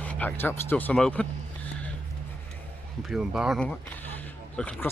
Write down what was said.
Packed up, still some open. Peel and bar and all that. Looking across.